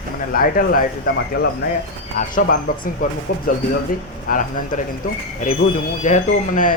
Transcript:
মানে লাইট আর লাইট, এটা মাতিয়া লাভ নাই। আর সব আনবক্সিং করবো খুব জলদি জলদি, আর আপনাদের কিন্তু রিভিউ দিমু। যেহেতু মানে।